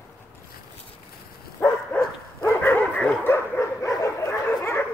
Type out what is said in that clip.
Foi.